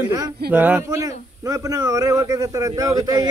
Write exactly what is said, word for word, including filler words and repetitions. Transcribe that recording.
No me ponen, no me ponen a agarrar igual que ese atarantado que está ahí.